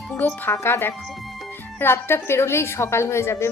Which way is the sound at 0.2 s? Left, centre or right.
Left.